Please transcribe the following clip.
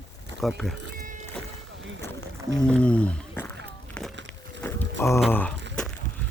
카페. 아.